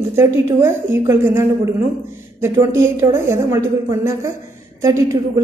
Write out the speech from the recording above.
இந்த 32வை ஈக்குவலுக்கு இந்தாண்டு போட்டுக்கணும். இந்த 28ஓட எதை மல்டிபிள் பண்ணாக்கா 32.